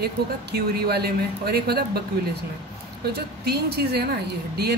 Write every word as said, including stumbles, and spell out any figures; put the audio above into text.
एक होगा क्यूरी वाले में और एक होगा बक्यूलिस में। तो जो तीन चीज़ें हैं ना, ये डी।